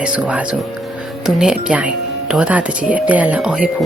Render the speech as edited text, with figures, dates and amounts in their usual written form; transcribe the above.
ဆိုပါစို့။သူနဲ့အပြိုင်ဒေါသတကြီးအပြန်အလှန်အော်ဟစ်ဖို့။